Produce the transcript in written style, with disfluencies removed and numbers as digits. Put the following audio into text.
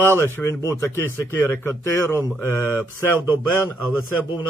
Що він був такий сякий рекетиром, псевдобен, але це був.